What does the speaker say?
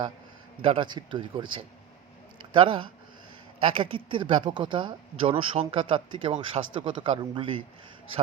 Data sheet তৈরি করেছে। তারা একাকিত্বের ব্যাপকতা, জনসংখ্যাতাত্ত্বিক এবং স্বাস্থ্যগত কারণগুলি।